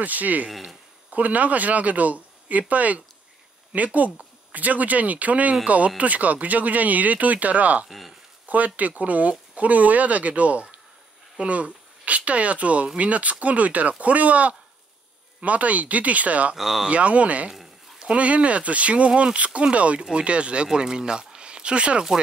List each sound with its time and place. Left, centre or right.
0.0 s speech: right
0.5 s speech: centre
1.1 s speech: right
16.5 s speech: centre
16.9 s speech: right